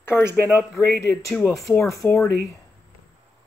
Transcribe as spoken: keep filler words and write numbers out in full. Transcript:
Car's been upgraded to a four forty.